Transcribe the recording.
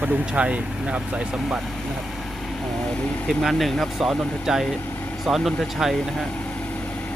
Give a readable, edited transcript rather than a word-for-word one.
พดุงชัยนะครับสายสมบัตินะครับ หรือทีมงานหนึ่งนะครับสอนนทใจสอนนนทชัยนะฮะ